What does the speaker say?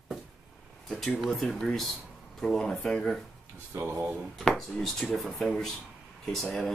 The tube of lithium grease, put a little on my finger. Just fill the holes in. So use two different fingers in case I have